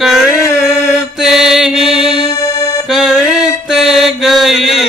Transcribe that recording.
करते ही करते गई।